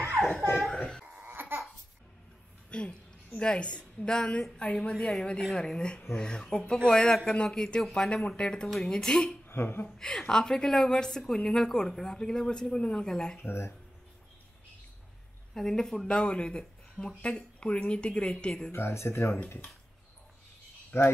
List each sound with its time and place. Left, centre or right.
0.1 s a sound: centre
0.7 s a sound: centre
1.2 s babbling: right
2.7 s a sound: centre
3.3 s a woman's voice: left
8.6 s a woman's voice: centre
8.9 s speech: centre
9.5 s speech: left
9.8 s speech: centre
13.4 s speech: left
15.5 s a woman's voice: centre
18.7 s speech: left
20.9 s speech: left